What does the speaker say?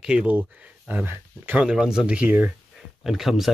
Cable currently runs under here and comes out.